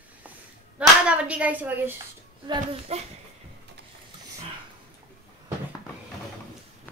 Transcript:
ನೋಡೋಣ ಬನ್ನಿ ಗೈಸ್, ಇವಾಗ ಎಷ್ಟು.